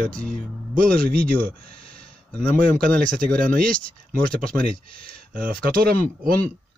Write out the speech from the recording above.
Было же видео на моем канале, кстати говоря, оно есть, можете посмотреть, в котором он